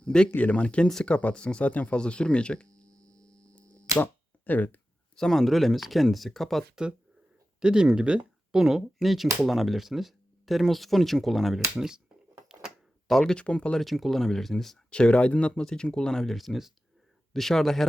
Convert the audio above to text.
Bekleyelim, hani kendisi kapatsın. Zaten fazla sürmeyecek. Evet. Zaman rölemiz kendisi kapattı. Dediğim gibi bunu ne için kullanabilirsiniz? Termosifon için kullanabilirsiniz. Dalgıç pompalar için kullanabilirsiniz. Çevre aydınlatması için kullanabilirsiniz. Dışarıda her